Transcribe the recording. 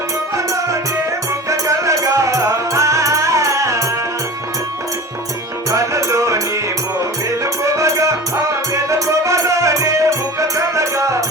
కలలోని మెలకువగా, ఆ మెలకువలోనే ఒక కలగా.